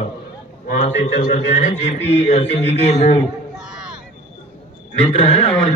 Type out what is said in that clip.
वहां से चल कर गए हैं। जेपी सिंह जी के वो मित्र हैं और।